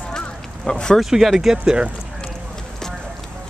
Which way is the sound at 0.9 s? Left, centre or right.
Centre.